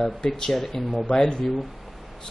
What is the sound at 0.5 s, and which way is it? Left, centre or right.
Speech, centre.